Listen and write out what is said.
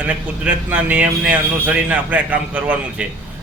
અને કુદરતના નિયમને અનુસરીને આપણે આ કામ કરવાનું છે.